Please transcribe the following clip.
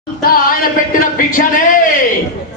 అంతా ఆయన పెట్టిన భిక్షనే.